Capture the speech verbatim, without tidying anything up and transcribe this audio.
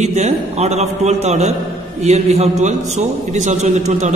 The order of twelfth order. Here we have twelve, so it is also in the twelfth order.